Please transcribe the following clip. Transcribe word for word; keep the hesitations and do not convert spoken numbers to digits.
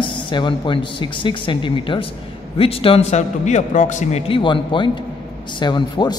seven point six six centimeters, which turns out to be approximately one point seven four.